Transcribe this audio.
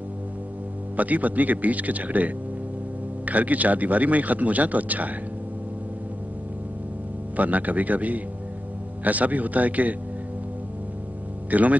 पति पत्नी के बीच के झगड़े घर की चार दीवारी में ही खत्म हो जाए तो अच्छा है, वरना कभी कभी ऐसा भी होता है कि दिलों में।